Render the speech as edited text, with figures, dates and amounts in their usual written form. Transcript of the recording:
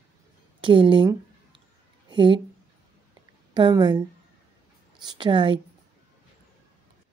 Killing, hit, pummel, strike.